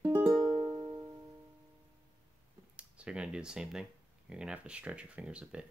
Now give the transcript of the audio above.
So you're going to do the same thing. You're going to have to stretch your fingers a bit.